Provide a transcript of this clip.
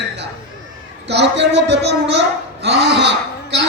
না। কালকের মধ্যে পাবো না? হ্যাঁ হ্যাঁ।